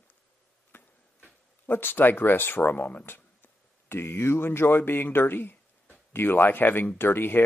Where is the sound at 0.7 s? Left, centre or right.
Left.